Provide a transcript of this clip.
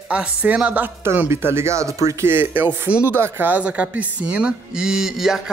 A cena da thumb, tá ligado? Porque é o fundo da casa com a piscina e a